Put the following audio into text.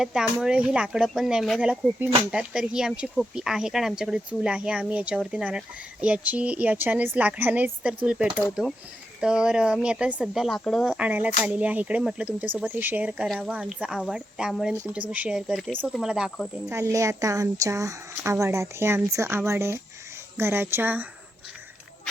त्यामुळे ही लाकडं पण नाही मिळत, ह्याला खोपी म्हणतात. तर ही आमची खोपी आहे, कारण आमच्याकडे चूल आहे. आम्ही याच्यावरती नारळ याच्यानेच लाकडानेच तर चूल पेटवतो. तर मी आता सध्या लाकडं आणायला चाललेली आहे इकडे. म्हटलं तुमच्यासोबत हे शेअर करावं आमचं आवड, त्यामुळे मी तुमच्यासोबत शेअर करते. सो तुम्हाला दाखवते. मी चालले आता आमच्या आवाडात. हे आमचं आवाड आहे घराच्या.